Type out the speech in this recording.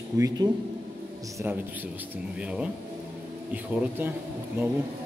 Които здравето се възстановява и хората отново.